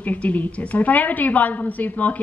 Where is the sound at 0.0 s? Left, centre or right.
Left.